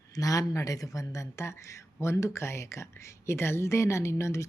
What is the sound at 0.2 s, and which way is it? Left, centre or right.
A woman's voice, left.